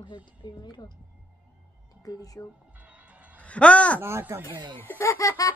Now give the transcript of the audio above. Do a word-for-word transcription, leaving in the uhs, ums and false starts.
Morreu de primeiro. Aquele jogo. Ah! Caraca, velho.